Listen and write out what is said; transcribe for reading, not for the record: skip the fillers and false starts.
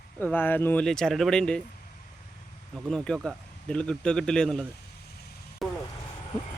നൂല് ചരട് ഇവിടെ ഉണ്ട്. നമുക്ക് നോക്കി നോക്കാം ഇതിൽ കിട്ടുമോ കിട്ടില്ലേ എന്നുള്ളത്.